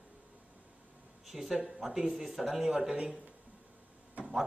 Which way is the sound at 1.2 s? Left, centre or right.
Centre.